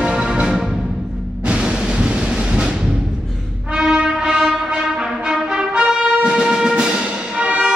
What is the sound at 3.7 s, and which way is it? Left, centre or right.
Music, centre.